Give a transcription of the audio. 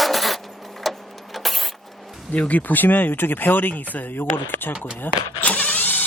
여기 보시면 이쪽에 베어링이 있어요. 요거를 교체할 거예요.